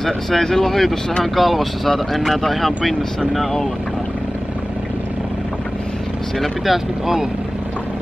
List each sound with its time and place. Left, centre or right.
0.0 s speech: centre
0.5 s speech: centre
1.2 s speech: centre
6.6 s speech: centre